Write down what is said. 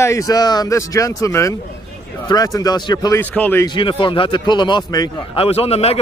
Guys, this gentleman threatened us. Your police colleagues, uniformed, had to pull him off me. I was on the mega.